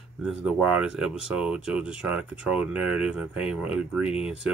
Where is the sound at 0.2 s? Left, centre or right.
Centre.